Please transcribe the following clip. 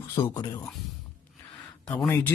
Show କରାଇବ। ତ ଆପଣ ଇଜି।